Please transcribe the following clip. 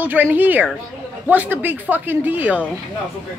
Children here. What's the big fucking deal?